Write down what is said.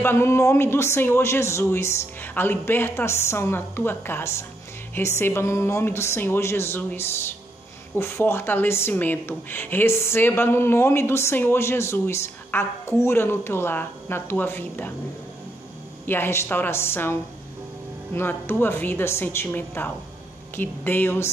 No nome do Senhor Jesus, a libertação na tua casa. Receba no nome do Senhor Jesus o fortalecimento. Receba no nome do Senhor Jesus a cura no teu lar, na tua vida, e a restauração na tua vida sentimental. Que Deus